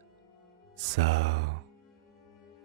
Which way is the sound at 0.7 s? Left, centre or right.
Right.